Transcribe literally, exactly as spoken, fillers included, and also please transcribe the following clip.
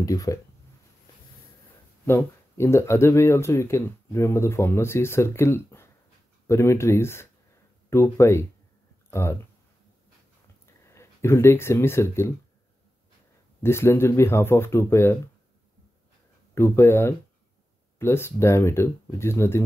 Twenty-five. Now in the other way also you can remember the formula. See, circle perimeter is two pi r. If you take semicircle, this length will be half of two pi r, two pi r plus diameter, which is nothing.